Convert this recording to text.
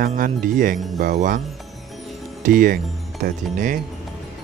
Dieng, bawang Dieng. Dadine.